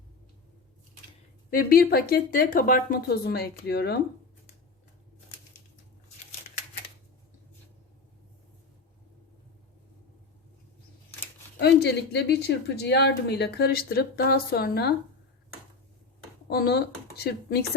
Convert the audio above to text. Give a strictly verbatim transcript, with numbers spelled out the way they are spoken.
Ve bir paket de kabartma tozumu ekliyorum. Öncelikle bir çırpıcı yardımıyla karıştırıp daha sonra onu çırp, mikser.